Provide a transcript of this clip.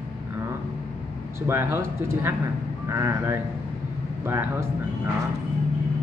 Đó. Số 3 Hz trước chữ H nè. À đây, 3 Hz nè, đó.